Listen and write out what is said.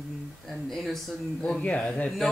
and innocent. Well, yeah,